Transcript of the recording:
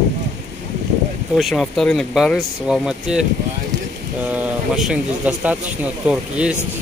В общем, авторынок Барыс в Алмате. Машин здесь достаточно, торг есть.